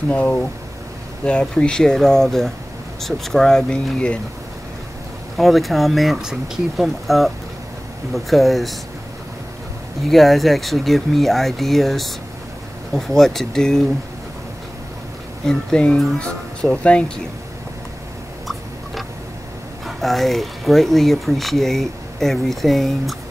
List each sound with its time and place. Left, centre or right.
0.1 s speech: left
5.4 s speech: centre
10.0 s speech: centre
15.4 s speech: centre
20.0 s speech: centre